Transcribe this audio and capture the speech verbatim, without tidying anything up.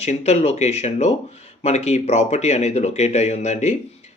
చింతల్ లొకేషన్లో మనకి ఈ ప్రాపర్టీ అనేది లొకేట్ అయి ఉందండి.